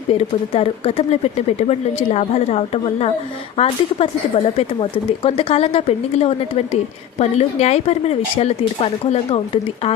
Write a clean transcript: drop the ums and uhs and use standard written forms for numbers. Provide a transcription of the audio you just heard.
పేరు పొందుతారు. గతంలో పెట్టిన పెట్టుబడుల నుంచి లాభాలు రావటం వలన ఆర్థిక పరిస్థితి బలోపేతమవుతుంది. కొంతకాలంగా పెండింగ్లో ఉన్నటువంటి పనులు న్యాయపరమైన విషయాల తీర్పు అనుకూలంగా ఉంటుంది.